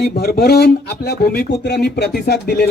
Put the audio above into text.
भरभरून आपल्या भूमिपुत्रांनी प्रतिसाद दिलेला.